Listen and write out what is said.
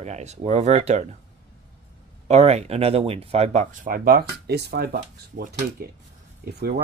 Guys, we're over a third. All right, another win. $5. $5 is $5. We'll take it. If we're